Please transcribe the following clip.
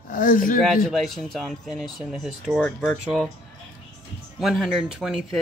Congratulations on finishing the historic virtual 125th.